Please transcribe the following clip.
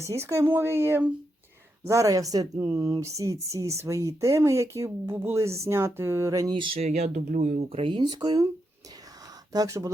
Російській мові є. Зараз я всі ці свої теми, які були зняті раніше, я дублюю українською. Так що, будь